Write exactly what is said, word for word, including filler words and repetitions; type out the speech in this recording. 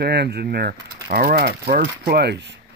Hands in there. All right, first place.